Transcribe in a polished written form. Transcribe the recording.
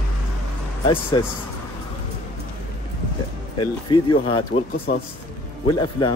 أسس الفيديوهات والقصص والأفلام.